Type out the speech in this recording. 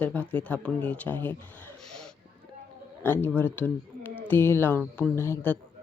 भाकरी थापून घ्यायची आहे आणि वरतून तेल लावून पुन्हा एकदा.